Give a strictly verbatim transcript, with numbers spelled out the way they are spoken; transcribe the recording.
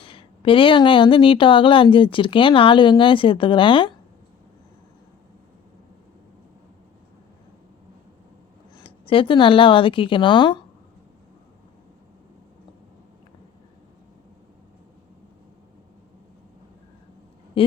பெரிய வெங்காயம் வந்து நீட்டாக வாக்கில் அரிஞ்சு வச்சுருக்கேன். நாலு வெங்காயம் சேர்த்துக்கிறேன். சேர்த்து நல்லா வதக்கிக்கணும். இது.